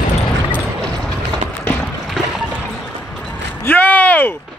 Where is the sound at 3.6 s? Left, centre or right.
Left.